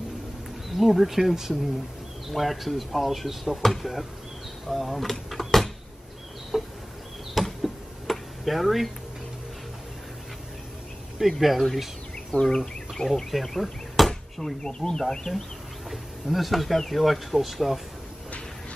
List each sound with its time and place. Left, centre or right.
0.7 s speech: centre
5.3 s a sound: centre
7.3 s insect: centre
11.1 s speech: centre
11.7 s a sound: centre
12.4 s speech: centre
13.3 s chop: centre
14.4 s speech: centre
15.9 s speech: centre